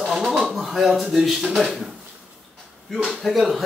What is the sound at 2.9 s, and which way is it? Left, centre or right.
Speech, centre.